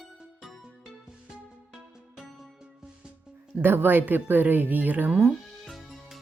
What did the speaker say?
Давайте перевіримо.